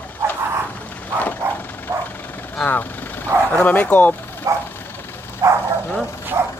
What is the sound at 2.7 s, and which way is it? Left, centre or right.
Vehicle, left.